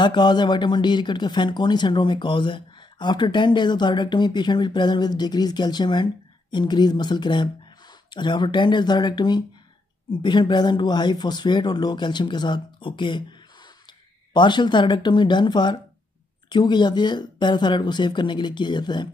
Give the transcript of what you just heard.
क्या कॉज है vitamin D रिकेट का? फैनकोनी सिंड्रोम एक कॉज है। After 10 days of thyroidectomy patient will present with decrease calcium and increase muscle cramp. अच्छा, after 10 days thyroidectomy patient present हुआ high phosphate और लो calcium के साथ। Okay, partial thyroidectomy done for क्यों की जाती है? पैराथायराइड को सेव करने के लिए किया जाता है।